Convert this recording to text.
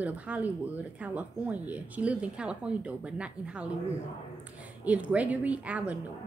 Of Hollywood, California. She lived in California though, but not in Hollywood. Is Gregory Avenue.